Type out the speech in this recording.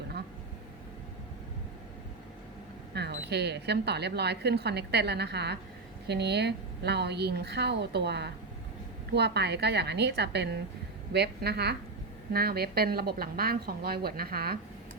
เนาะ โอเค เชื่อมต่อเรียบร้อยขึ้น connected แล้วนะคะ ทีนี้เรายิงเข้าตัว ทั่วไปก็อย่างอันนี้จะเป็นเว็บนะคะ หน้าเว็บเป็นระบบหลังบ้านของ Roiword นะคะ